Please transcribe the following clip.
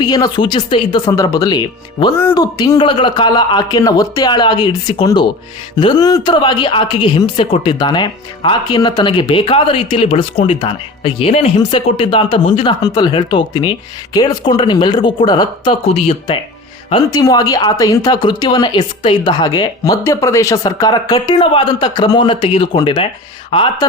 ಒಪ್ಪಿಗೆಯನ್ನು ಸೂಚಿಸದೇ ಇದ್ದ ಸಂದರ್ಭದಲ್ಲಿ ಒಂದು ತಿಂಗಳ ಕಾಲ ಆಕೆಯನ್ನು ಒತ್ತೆಯಾಳಾಗಿ ಇಡಿಸಿಕೊಂಡು ನಿರಂತರವಾಗಿ ಆಕೆಗೆ ಹಿಂಸೆ ಕೊಟ್ಟಿದ್ದಾನೆ. ಆಕೆಯನ್ನು ತನಗೆ ಬೇಕಾದ ರೀತಿಯಲ್ಲಿ ಬಳಸ್ಕೊಂಡಿದ್ದಾನೆ. ಏನೇನು ಹಿಂಸೆ ಕೊಟ್ಟಿದ್ದ ಅಂತ ಮುಂದಿನ ಹಂತದಲ್ಲಿ ಹೇಳ್ತಾ ಹೋಗ್ತೀನಿ. ಕೇಳಿಸ್ಕೊಂಡ್ರೆ ನಿಮ್ಮೆಲ್ಲರಿಗೂ ಕೂಡ ರಕ್ತ ಕುದಿಯುತ್ತೆ. ಅಂತಿಮವಾಗಿ ಆತ ಇಂಥ ಕೃತ್ಯವನ್ನು ಎಸಗ್ತಾ ಇದ್ದ ಹಾಗೆ ಮಧ್ಯಪ್ರದೇಶ ಸರ್ಕಾರ ಕಠಿಣವಾದಂಥ ಕ್ರಮವನ್ನು ತೆಗೆದುಕೊಂಡಿದೆ. ಆತನ.